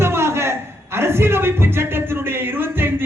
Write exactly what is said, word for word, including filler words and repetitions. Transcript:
அரசியலமைப்பு சட்டத்தினுடைய இருபத்தைந்து.